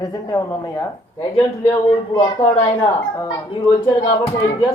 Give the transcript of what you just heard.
Present ఏమన్నా ఉన్నాయా? Present లేవు, ఇప్పుడు వస్తాడు ఆయన. మీరు వచ్చారు కాబట్టి.